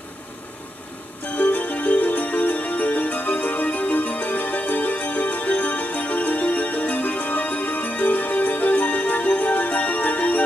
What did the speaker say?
(no speech)